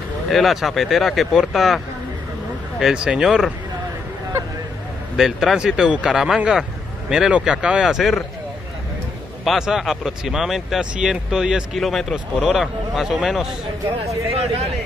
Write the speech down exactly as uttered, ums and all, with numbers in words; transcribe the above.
Es la chapetera que porta el señor del tránsito de Bucaramanga. Mire lo que acaba de hacer. Pasa aproximadamente a ciento diez kilómetros por hora, más o menos.